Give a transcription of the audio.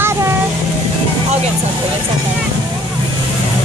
Water. I'll get something. It's okay.